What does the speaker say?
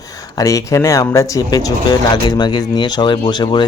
আর এখানে আমরা চেপে চুপে লাগেজ মাগেজ নিয়ে সবাই বসে পড়ে।